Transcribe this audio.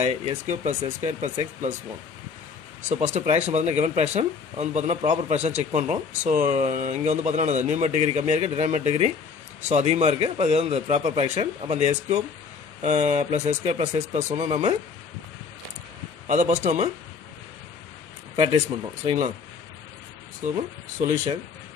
X cube plus x square plus x plus 1. So first fraction பார்த்தீங்கன்னா, given fraction வந்து பார்த்தீங்கன்னா proper fraction check பண்ணுறோம். So இங்கே வந்து பார்த்தீங்கன்னா நியூமரேட்டர் டிகிரி கம்மியாக இருக்குது, denominator degree so அதிகமாக இருக்குது. அப்போ அது வந்து ப்ராப்பர் ஃப்ராக்ஷன். அப்போ அந்த x cube plus x square plus x plus 1 நம்ம அதை ஃபஸ்ட் நம்ம ஃபேக்டரைஸ் பண்ணுறோம், சரிங்களா? So solution.